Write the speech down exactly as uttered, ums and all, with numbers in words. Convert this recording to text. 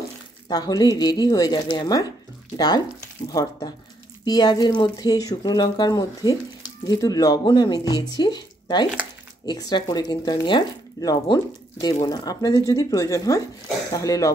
তাহলেই রেডি হয়ে যাবে আমার ডাল ভর্তা। পেঁয়াজের মধ্যে, শুকনো লঙ্কার মধ্যে যেহেতু লবণ আমি দিয়েছি, তাই এক্সট্রা করে কিন্তু আমি আর লবণ দেব না। আপনাদের যদি প্রয়োজন হয় তাহলে লবণ।